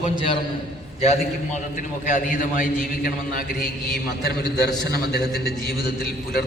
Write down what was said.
ചേർന്ന് ജാതിക്കും മതത്തിനുമൊക്കെ അതീതമായി ജീവിക്കണമെന്ന് ആഗ്രഹിക്കുകയും അത്തരമൊരു ദർശനം അദ്ദേഹത്തിന്റെ ജീവിതത്തിൽ.